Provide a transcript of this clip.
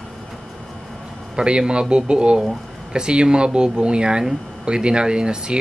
Para yung mga bubuo, kasi yung mga bubong yan, pag hindi natin na